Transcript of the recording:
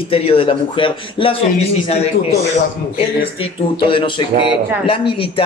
Ministerio de la Mujer, las oficinas de Instituto de las Mujeres, el Instituto de no sé qué, la militancia.